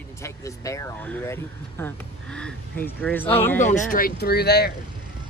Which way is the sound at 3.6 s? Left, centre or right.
Left.